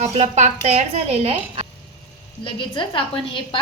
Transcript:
आपला पाक तयार झालेला आहे. लगेचच आपण हे पाक